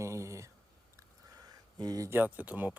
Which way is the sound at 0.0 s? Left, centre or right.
Right.